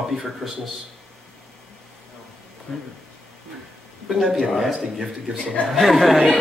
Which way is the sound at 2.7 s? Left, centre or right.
Centre.